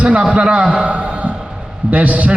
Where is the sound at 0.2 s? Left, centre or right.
Right.